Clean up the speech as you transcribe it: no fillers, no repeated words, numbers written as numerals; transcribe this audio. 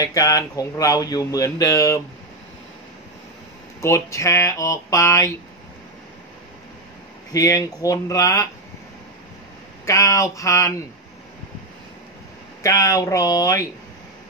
ายการของเราอยู่เหมือนเดิม กดแชร์ออกไป เพียงคนละ 9,900